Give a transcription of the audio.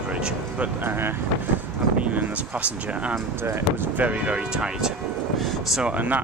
Bridge, but I've been in as a passenger and it was very, very tight. So, and that